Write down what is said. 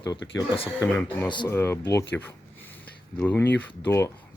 Отакий от асортимент у нас блоків двигунів до.